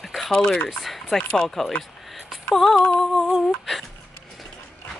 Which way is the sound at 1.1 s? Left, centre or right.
Centre.